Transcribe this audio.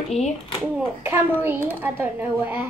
Camberry, I don't know where.